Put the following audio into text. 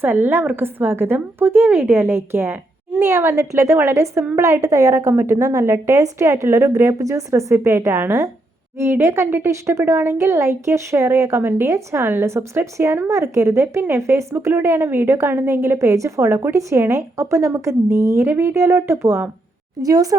എല്ലാവർക്കും സ്വാഗതം പുതിയ വീഡിയോയിലേക്ക്. ഇന്ന് ഞാൻ വന്നിട്ടുള്ളത് വളരെ സിമ്പിളായിട്ട് തയ്യാറാക്കാൻ പറ്റുന്ന നല്ല ടേസ്റ്റി ആയിട്ടുള്ളൊരു grape juice recipe ആയിട്ടാണ്. വീഡിയോ കണ്ടിട്ട് ഇഷ്ടപ്പെടുവാണെങ്കിൽ ലൈക്ക് ചെയ്യുക, ഷെയർ ചെയ്യുക, കമൻറ്റ് ചെയ്യുക, ചാനൽ സബ്സ്ക്രൈബ് ചെയ്യാനും മറക്കരുത്. പിന്നെ ഫേസ്ബുക്കിലൂടെയാണ് വീഡിയോ കാണുന്നതെങ്കിൽ പേജ് ഫോളോ കൂടി ചെയ്യണേ. ഒപ്പം നമുക്ക് നേരെ വീഡിയോയിലോട്ട് പോവാം. ജ്യൂസ്.